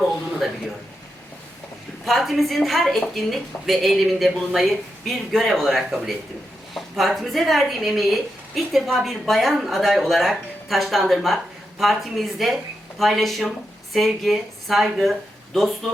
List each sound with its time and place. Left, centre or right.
2.0 s a woman's voice: centre